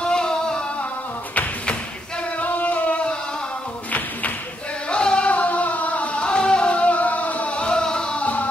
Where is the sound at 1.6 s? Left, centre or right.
Left.